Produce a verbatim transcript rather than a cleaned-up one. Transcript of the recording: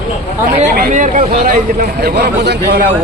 અમે અમે યાર કાલ ખવડાવી એટલે. પોતાને ખવડાવું.